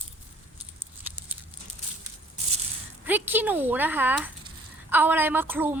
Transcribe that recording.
พริกขี้หนูนะคะ เอาอะไรมาคลุม